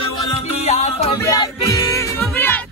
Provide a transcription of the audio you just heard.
Un VIP, un VIP.